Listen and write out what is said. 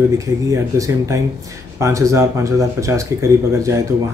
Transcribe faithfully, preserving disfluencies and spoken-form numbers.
दिखेगी। At the same time पाँच हज़ार पाँच हज़ार पचास के करीब अगर जाए तो वहाँ।